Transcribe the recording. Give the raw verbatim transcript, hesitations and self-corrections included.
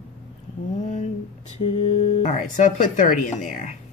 One, two. All right, so I put thirty in there.